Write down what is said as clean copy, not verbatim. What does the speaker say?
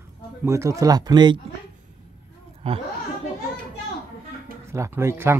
មើលទៅស្លាស់ភ្នែក ស្លាស់ភ្នែកខ្លាំង។